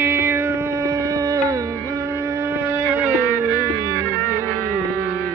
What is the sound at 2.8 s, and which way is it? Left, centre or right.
Music, centre.